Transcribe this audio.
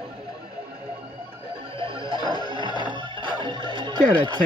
Get a